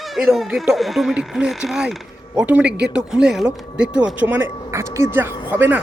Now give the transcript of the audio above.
এই দেখো গেটটা অটোমেটিক খুলে যাচ্ছে ভাই, অটোমেটিক গেটটা খুলে গেল, দেখতে পাচ্ছ। মানে আজকে যা হবে না।